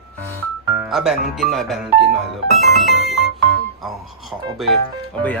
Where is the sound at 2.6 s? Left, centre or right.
Centre.